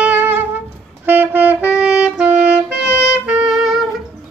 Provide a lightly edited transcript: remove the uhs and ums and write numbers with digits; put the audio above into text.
(no speech)